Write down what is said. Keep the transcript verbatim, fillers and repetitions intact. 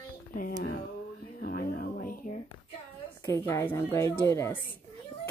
Yeah, I know right here. Okay, guys, I'm going to do this.